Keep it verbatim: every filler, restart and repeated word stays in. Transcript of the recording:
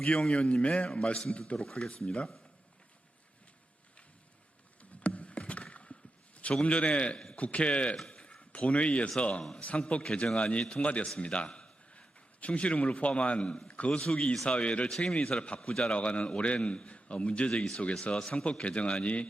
주기영 의원님의 말씀 듣도록 하겠습니다. 조금 전에 국회 본회의에서 상법 개정안이 통과되었습니다. 충실 의무를 포함한 거수기 이사회를 책임이사를 바꾸자라고 하는 오랜 문제제기 속에서 상법 개정안이